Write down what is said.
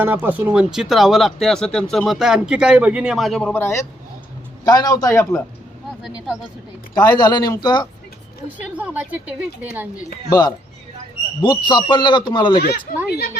मतदानापासून वंचित राहावं लागते असं त्यांचं मत आहे. आणखी काही भगिनी माझ्या बरोबर आहेत. काय नाव ताई आपलं? माझं नीता बसुटे. काय झालं नेमकं? उशीर झाला, चिठ्ठी भेटली नाही. बर, बूथ सापडलं का तुम्हाला लगेच? नाही.